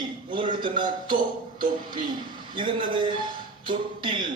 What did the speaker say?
முதல் எழுத்து என்ன? தொ, தொப்பி. இது என்னது? தொட்டில்.